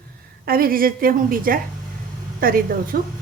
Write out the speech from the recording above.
આવી રીતે હું બીજા તરી દઉં છું.